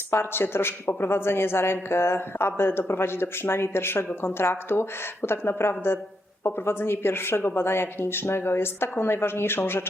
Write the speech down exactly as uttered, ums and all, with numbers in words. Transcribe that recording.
Wsparcie, troszkę poprowadzenie za rękę, aby doprowadzić do przynajmniej pierwszego kontraktu, bo tak naprawdę poprowadzenie pierwszego badania klinicznego jest taką najważniejszą rzeczą.